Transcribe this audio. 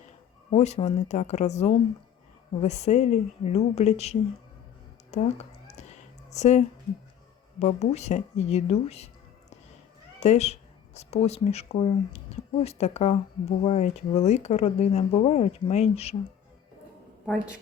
Ось вони так разом, веселі, люблячі. Так. Це бабуся і дідусь теж з посмішкою. Ось така бувають велика родина, бувають менша. Пальчики.